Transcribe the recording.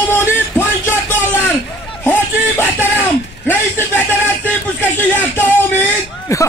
Сомонӣ 50 доллар. Ҳоҷии муҳтарам, раиси федератсияи бузкашӣ якта омид.